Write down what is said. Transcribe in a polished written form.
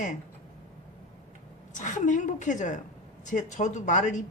참 행복해져요. 저도 말을 입.